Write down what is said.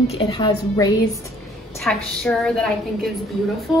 It has raised texture that I think is beautiful.